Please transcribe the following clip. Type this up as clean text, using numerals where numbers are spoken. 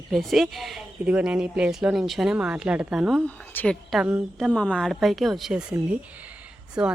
చెప్పేసి ఇదిగో నేను ఈ ప్లేస్లో నించొనే మాట్లాడతాను. చెట్టు అంతా మా మాడపైకే వచ్చేసింది. సో.